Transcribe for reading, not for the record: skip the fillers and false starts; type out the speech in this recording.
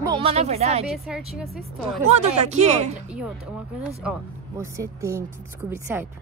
Bom, mas na verdade, saber certinho essa história. O Hodor tá aqui? E outra, uma coisa assim, ó. Você tem que descobrir, certo?